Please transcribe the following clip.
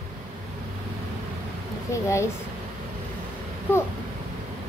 Okay guys. Oh.